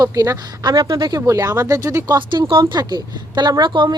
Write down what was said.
কিনা। আমি আপনাদেরকে বলি, আমাদের যদি কস্টিং কম থাকে তাহলে আমরা কমে।